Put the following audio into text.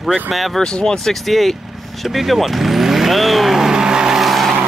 Rick Mav versus 168. Should be a good one. Oh.